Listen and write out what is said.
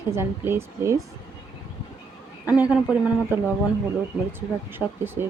যান please please. আমি এখানে পরিমাণ মতো লবণ, হলুদ, মরিচ বাকি সব কিছুই।